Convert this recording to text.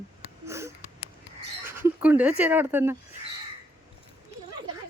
കൊണ്ടുവച്ചേരാ അവിടെ തന്നെ.